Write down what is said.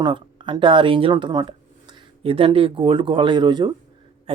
అంటే ఆ రేంజ్లో ఉంటుంది అన్నమాట. ఇదండి గోల్డ్ గోల ఈరోజు.